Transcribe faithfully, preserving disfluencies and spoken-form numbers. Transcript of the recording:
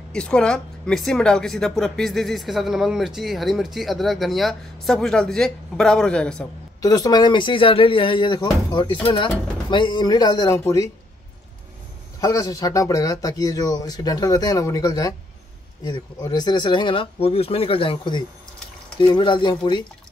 इसको ना मिक्सी में डाल के सीधा पूरा पीस दीजिए। इसके साथ नमक, मिर्ची, हरी मिर्ची, अदरक, धनिया सब कुछ डाल दीजिए, बराबर हो जाएगा सब। तो दोस्तों मैंने मिक्सी जार ले लिया है, ये देखो, और इसमें ना मैं इमली डाल दे रहा हूँ पूरी। हल्का सा छाटना पड़ेगा ताकि ये जो इसके डंठल रहते हैं ना वो निकल जाए। ये देखो, और रेसे रेसे रहेंगे ना वो भी उसमें निकल जाएंगे खुद ही। तो इमली डाल दिया हूँ पूरी।